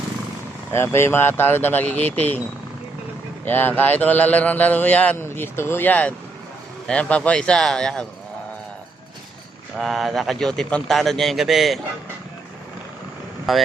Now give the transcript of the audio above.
Ayan pa yung mga tanod na magigiting. Yan, kahit wala laro-laro yan, listo po yan. Ayan pa po isa. Ayan. Naka-duty pang tanod ngayong gabi.